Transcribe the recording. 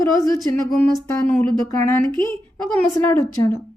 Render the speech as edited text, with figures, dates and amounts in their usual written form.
రోజు చిన్న గుమ్మస్తా నూలు దుకాణానికి ఒక ముసలాడొచ్చాడు.